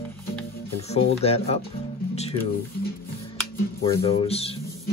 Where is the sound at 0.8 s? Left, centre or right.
Centre.